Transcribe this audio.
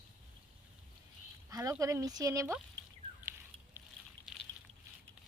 ভালো করে মিশিয়ে নেব।